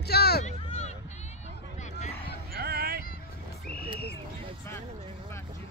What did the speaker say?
Job. All right. They're just like standing there.